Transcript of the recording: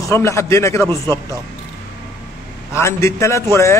الخرام لحد هنا كده بالظبط اهو، عند الثلاث ورقات.